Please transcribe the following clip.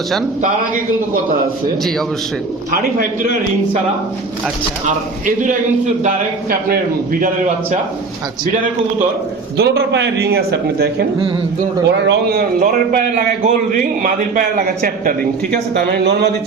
চান? তার আগে কিন্তু কথা আছে। জি অবশ্যই। 35 দুটো রিং ছাড়া। আচ্ছা। আর এই দুটা কিন্তু ডাইরেক্ট আপনার বিডারের বাচ্চা। আচ্ছা। বিডারের কবুতর, দোনোটার পায়ে রিং আছে, আপনি দেখেন। ওরা রং, নরের পায়ে লাগায় গোল রিং, মাদির পায়ে লাগায় চ্যাপ্টা রিং, ঠিক আছে? তার মানে নর্মাদি।